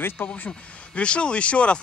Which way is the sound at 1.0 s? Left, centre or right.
Left.